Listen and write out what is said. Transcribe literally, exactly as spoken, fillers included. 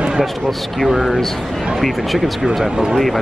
Vegetable skewers, beef and chicken skewers, I believe.